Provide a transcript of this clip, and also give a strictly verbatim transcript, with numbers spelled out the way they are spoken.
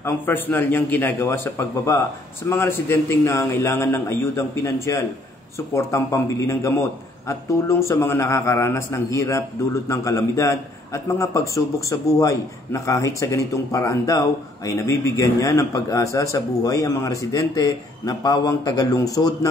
Ang personal niyang ginagawa sa pagbaba sa mga residenteng nangangailangan ng ayudang pinansyal, suportang pambili ng gamot, at tulong sa mga nakakaranas ng hirap dulot ng kalamidad at mga pagsubok sa buhay na kahit sa ganitong paraan daw ay nabibigyan niya ng pag-asa sa buhay ang mga residente na pawang tagalungsod ng